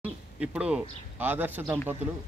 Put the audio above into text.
ఇప్పుడు ఆదర్శ దంపతులు.